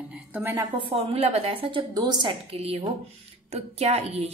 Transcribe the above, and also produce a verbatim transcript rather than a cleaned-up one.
तो मैंने आपको फॉर्मूला बताया था जब दो सेट के लिए हो तो क्या ये।